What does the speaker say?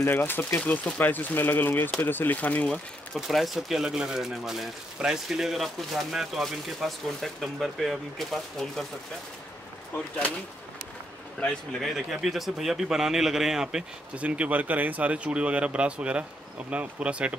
जाएगा। सबके दोस्तों प्राइस इसमें अलग अलग होंगे, इस पर जैसे लिखा नहीं हुआ पर प्राइस सबके अलग अलग रहने वाले हैं। प्राइस के लिए अगर आपको जानना है तो आप इनके पास कॉन्टैक्ट नंबर पे आप इनके पास फ़ोन कर सकते हैं और जेन्युइन प्राइस मिलेगा। ये देखिए अभी जैसे भैया भी बनाने लग रहे हैं यहाँ पे, जैसे इनके वर्कर हैं सारे चूड़ी वगैरह ब्रास वगैरह अपना पूरा सेट।